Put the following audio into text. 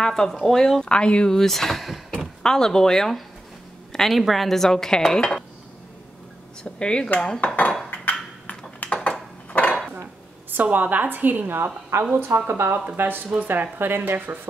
Half of oil. I use olive oil. Any brand is okay. So there you go. So while that's heating up, I will talk about the vegetables that I put in there for